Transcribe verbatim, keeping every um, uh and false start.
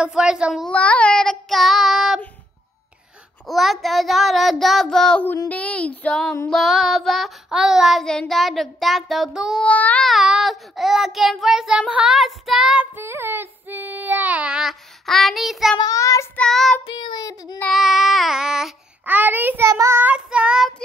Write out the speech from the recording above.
For some love to come. Let the daughter devil who needs some love. Alive and out of death of the world. Looking for some hot stuff. Yeah. I need some hot stuff feeling tonight. I need some hot stuff.